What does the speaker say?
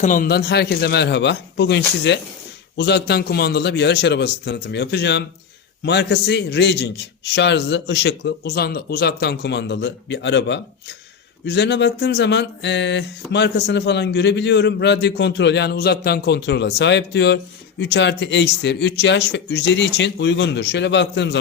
Kanalından herkese merhaba. Bugün size uzaktan kumandalı bir yarış arabası tanıtımı yapacağım. Markası Racing. Şarjlı, ışıklı, uzaktan kumandalı bir araba. Üzerine baktığım zaman markasını falan görebiliyorum. Radyo kontrol, yani uzaktan kontrola sahip diyor. 3 artı X'tir. 3 yaş ve üzeri için uygundur. Şöyle baktığım zaman.